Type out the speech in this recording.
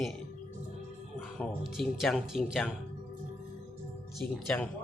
โอ้โหจริงจังจริงจัง จริงจัง